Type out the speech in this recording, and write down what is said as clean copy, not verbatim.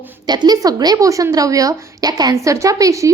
त्यातले सगळे पोषणद्रव्य या कॅन्सरच्या पेशी.